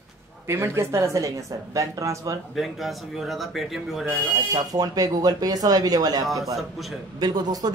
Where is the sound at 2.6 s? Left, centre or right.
Centre.